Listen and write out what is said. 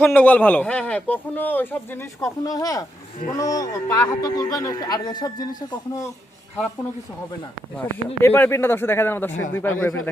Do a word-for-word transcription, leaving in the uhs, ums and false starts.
গোয়াল ভালো। হ্যাঁ হ্যাঁ, কখনো ওইসব জিনিস কখনো হ্যাঁ কোনো পা হাতে তুলবে না, আর এসব জিনিসে কখনো খারাপ কোনো কিছু হবে না। এসব জিনিস এবার পিনটা দর্শক দেখা যায়, দর্শক দুই পার ঘুরে ফিরে।